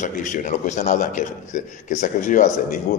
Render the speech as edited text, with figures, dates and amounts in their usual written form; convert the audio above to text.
Sacrificio, no le cuesta nada. ¿Qué sacrificio hace? Ninguno.